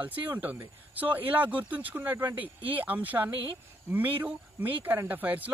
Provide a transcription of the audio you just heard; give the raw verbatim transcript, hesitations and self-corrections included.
ఉంటుంది. సో ఇలా గుర్తుంచుకున్నటువంటి ఈ అంశాన్ని మీరు మీ కరెంట్ అఫైర్స్ లో.